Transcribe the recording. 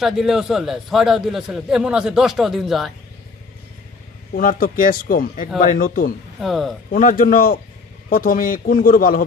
দিলেও চলে, 6টাও দিলেও চলে, এমন আছে 10টাও দিন যায়। ওনার তো ক্যাশ কম, একবারে নতুন। ওনার জন্য প্রথমে কোন গরু ভালো হবে?